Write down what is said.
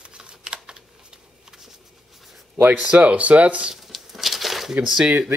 Like so. So that's, you can see the